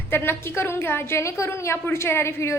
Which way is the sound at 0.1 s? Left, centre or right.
Left.